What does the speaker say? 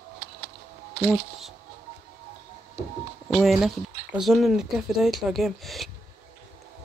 موت. وناخد، أظن ان الكهف ده هيطلع جامد.